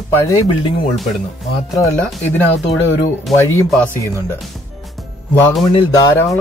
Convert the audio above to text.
പഴയ ബിൽഡിങ്ങും ഉൾപ്പെടുന്നു. മാത്രമല്ല ഇതിനകത്തൂടെ ഒരു വഴിയും പാസ് ചെയ്യുന്നുണ്ട്. വാഗമണ്ണിൽ ധാരാളം